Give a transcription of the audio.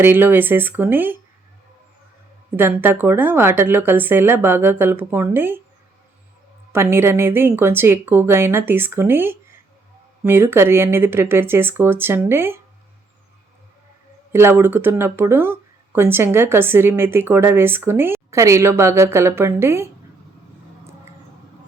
కర్రీలో వేసేసుకుని ఇదంతా కూడా వాటర్లో కలిసేలా బాగా కలుపుకోండి. పన్నీర్ అనేది ఇంకొంచెం ఎక్కువగా అయినా తీసుకుని మీరు కర్రీ అనేది ప్రిపేర్ చేసుకోవచ్చండి. ఇలా ఉడుకుతున్నప్పుడు కొంచెంగా కసూరి మేతి కూడా వేసుకుని కర్రీలో బాగా కలపండి.